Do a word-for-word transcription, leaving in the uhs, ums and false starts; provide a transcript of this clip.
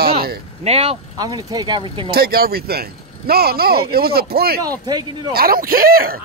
No. Here. Now I'm going to take everything off. Take everything. No, no, it was a prank. No, I'm taking it off. I don't care.